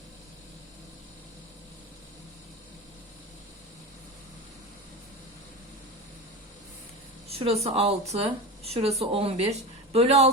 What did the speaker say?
Şurası 6, şurası 11. Bölü 6.